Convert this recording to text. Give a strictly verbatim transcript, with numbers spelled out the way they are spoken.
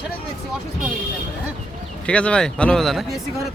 ঠিক আছে ভাই, ভালো বাজার না? বেশি ঘরে।